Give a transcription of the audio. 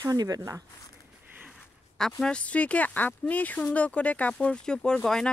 নেবেন না। আপনার স্ত্রীকে আপনি সুন্দর করে কাপড় চোপড় গয়না।